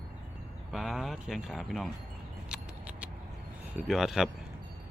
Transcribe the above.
ป้าดแข้งขาพี่น้อง สุดยอดครับ